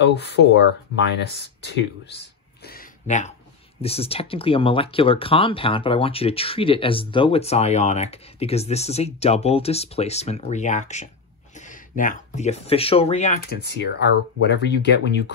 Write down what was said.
SO4 minus 2s. Now, this is technically a molecular compound, but I want you to treat it as though it's ionic because this is a double displacement reaction. Now, the official reactants here are whatever you get when you